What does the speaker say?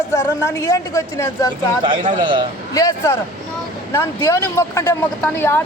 Sir నన్ను ఏంటికి వచ్చినాను సార్? తాగినావు లేదా? లేదు సార్, నన్ను దేవుని మొక్కంటే మొక్కుతాను.